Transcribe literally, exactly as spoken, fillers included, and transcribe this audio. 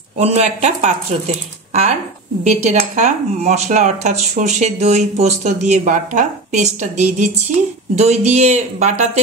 অন্য একটা পাত্রতে। আর বেটে রাখা মশলা অর্থাৎ সর্ষে, দই, পোস্ত দিয়ে বাটা পেস্টটা দিয়ে দিচ্ছি। দই দিয়ে বাটাতে।